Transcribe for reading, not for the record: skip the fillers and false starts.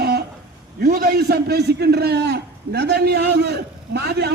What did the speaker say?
யூதயிசம் பேசிக்கின்ற Netanyahu மாதிரி.